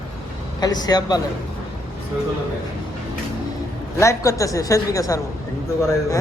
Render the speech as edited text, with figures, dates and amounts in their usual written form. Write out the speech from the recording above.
খালি শেপ ভালো। লাইভ করতেছে, ফেসবুকে ছাড়বো। তো করাই।